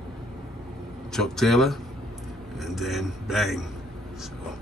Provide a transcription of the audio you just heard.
Chuck Taylor, and then bang. So.